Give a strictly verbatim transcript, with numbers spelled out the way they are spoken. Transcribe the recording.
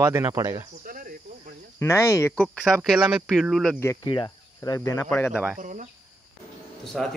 देना पड़ेगा। नहीं, एक सब केला में पीलू लग गया, कीड़ा, रख देना पड़ेगा दवाई। तो साथ।